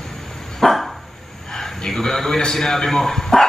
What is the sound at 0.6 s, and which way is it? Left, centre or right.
Dog, centre.